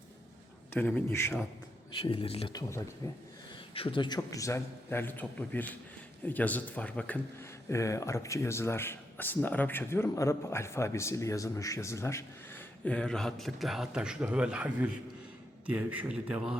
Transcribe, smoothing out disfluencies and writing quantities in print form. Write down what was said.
Dönemin inşaat şeyleriyle tuğla gibi. Şurada çok güzel derli toplu bir yazıt var. Bakın Arapça yazılar. Aslında Arapça diyorum, Arap alfabesiyle yazılmış yazılar. Rahatlıkla hatta şurada Huvel Hayyül diye şöyle devam.